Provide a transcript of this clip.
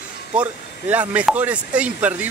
por las mejores e imperdibles.